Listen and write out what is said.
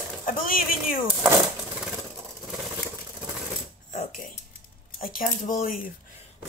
I believe in you. Okay. I can't believe.